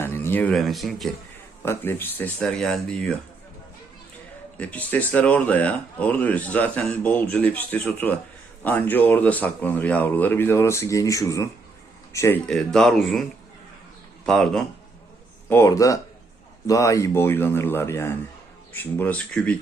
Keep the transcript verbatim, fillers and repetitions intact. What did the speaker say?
Niye üremesin ki? Bak lepistesler geldi yiyor. Lepistesler orada ya. Orada üresin. Zaten bolca lepistes otu var. Anca orada saklanır yavruları. Bir de orası geniş uzun. Şey e, dar uzun. Pardon. Orada daha iyi boylanırlar yani. Şimdi burası kübik.